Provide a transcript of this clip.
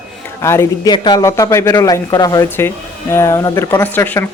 আর এদিক দিয়ে একটা লতা পাইপেরও লাইন করা হয়েছে। ওনাদের কনস্ট্রাকশন।